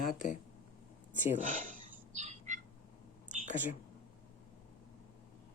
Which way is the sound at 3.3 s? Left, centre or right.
Right.